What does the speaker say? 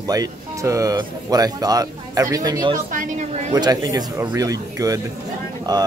Light to what I thought everything was, which I think is a really good.